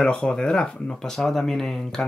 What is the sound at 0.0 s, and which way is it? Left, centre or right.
Speech, centre.